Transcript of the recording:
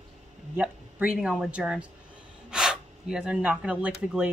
Yep, breathing on with germs. You guys are not gonna lick the glaze.